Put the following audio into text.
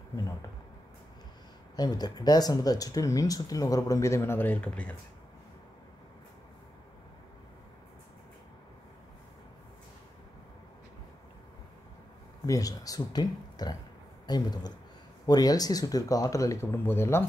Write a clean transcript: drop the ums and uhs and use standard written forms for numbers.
மின்னோட்டம். 58 டேஸ் என்பது அச்சுற்றில் மின் சுற்றில் நுகரப்படும் வீதம் என வரையறுக்கப்படுகிறது. பி சுற்றின் திறன். 59 ஒரு எல்சி சுற்றிற்கு ஆற்றல் அளிக்கப்படும் போதெல்லாம்.